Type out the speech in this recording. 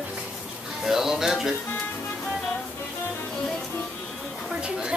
Hello, Magic. Fortune.